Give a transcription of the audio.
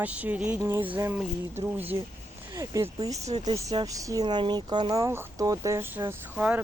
Нашій рідній землі, друзі. Підписуйтеся всі на мій канал, хто теж з Харкова.